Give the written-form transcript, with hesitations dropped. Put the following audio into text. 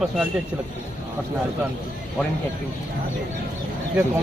Personality अच्छी लगती है। पर्सनालिटी और इनकी एक्टिंग।